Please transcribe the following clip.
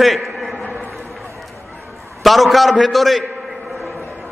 তারকার ভেতরে।